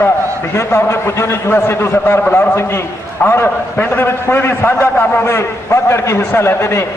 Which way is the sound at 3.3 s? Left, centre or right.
Left.